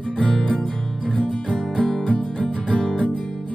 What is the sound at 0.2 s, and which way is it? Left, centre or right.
Music, left.